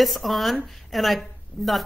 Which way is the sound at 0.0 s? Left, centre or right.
Centre.